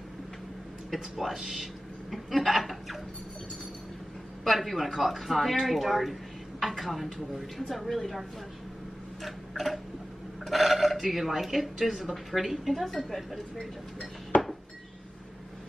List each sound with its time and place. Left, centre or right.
0.8 s a man's voice: centre
4.5 s speech: centre
9.2 s tick-tock: centre
10.4 s speech: centre
14.3 s dishes: left